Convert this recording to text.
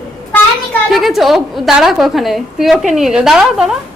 ঠিক আছে, ও দাঁড়াক ওখানে, তুই ওকে নিয়ে যা। দাঁড়া দাঁড়া।